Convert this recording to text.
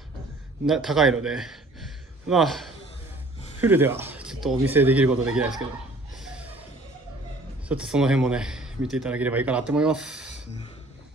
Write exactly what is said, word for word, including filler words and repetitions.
な高いので、まあフルではちょっとお見せできることできないですけど、ちょっとその辺もね、見ていただければいいかなと思います。